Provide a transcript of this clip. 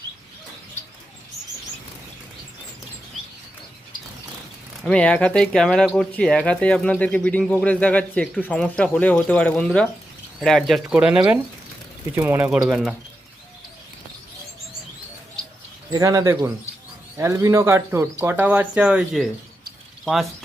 আমি এক হাতেই ক্যামেরা করছি, এক হাতেই আপনাদেরকে ব্রিডিং প্রোগ্রেস দেখাচ্ছি, একটু সমস্যা হলেও হতে পারে বন্ধুরা, এটা অ্যাডজাস্ট করে নেবেন, কিছু মনে করবেন না। এখানে দেখুন অ্যালবিনো কাঠঠোঁট, কটা বাচ্চা হয়েছে? 5টা।